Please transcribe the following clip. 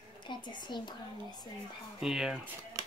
Got the same card in the same pack. Yeah.